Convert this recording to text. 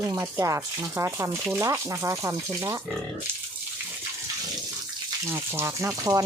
มาจากนะคะทำธุระนะคะทำธุระ มาจากนคร